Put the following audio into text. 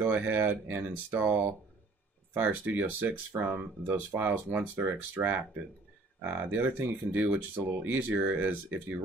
Go ahead and install FireStudio 6 from those files once they're extracted. The other thing you can do, which is a little easier, is if you